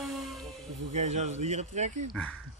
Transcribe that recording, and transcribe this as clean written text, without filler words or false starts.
Hoeveel ga je zou de dieren trekken?